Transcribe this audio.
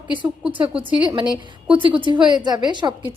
কিছু কুচাকুচি মানে কুচি কুচি হয়ে যাবে সব কিছু।